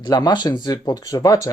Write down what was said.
Dla maszyn z podgrzewaczem.